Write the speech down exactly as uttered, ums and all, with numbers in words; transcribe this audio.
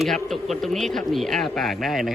ครับตกกดตรงนี้ครับนี่อ้าปากได้นะ